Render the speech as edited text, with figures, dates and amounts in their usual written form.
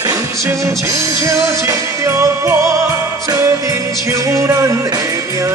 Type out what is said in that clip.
人生亲像一条歌，做阵唱咱的命。